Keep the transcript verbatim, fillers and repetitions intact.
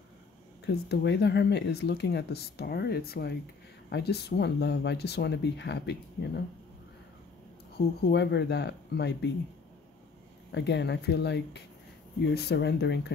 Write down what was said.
'Cause the way the Hermit is looking at the Star, it's like, I just want love. I just want to be happy, you know? Who, whoever that might be. Again, I feel like you're surrendering.